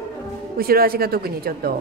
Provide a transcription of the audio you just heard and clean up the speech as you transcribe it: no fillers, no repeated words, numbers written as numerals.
後ろ足が特にちょっと。